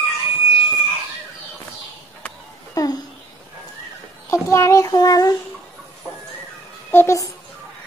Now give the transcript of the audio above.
এতিয়া আমি সোমাম এই পিচ।